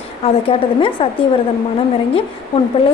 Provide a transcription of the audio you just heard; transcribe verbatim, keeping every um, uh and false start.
அதை கேட்டதுமே சத்தியவிரதன் மனம் இறங்கி உன் பிள்ளை.